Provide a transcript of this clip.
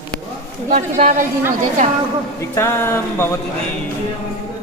बर्ती बाबाले दिनुहुँदैछ। दीक्षां भवतु ते।